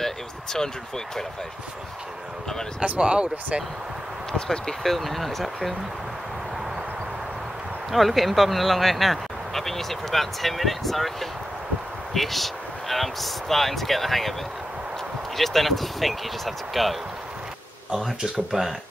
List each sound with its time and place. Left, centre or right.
0.0 s speech: centre
3.0 s speech: right
4.3 s speech: centre
7.9 s speech: centre
15.3 s speech: centre
18.2 s speech: centre